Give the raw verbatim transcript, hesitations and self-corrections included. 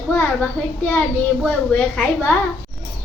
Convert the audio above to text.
আর বাপের টিয়া দিয়ে বয়ে বয়ে খাইবা।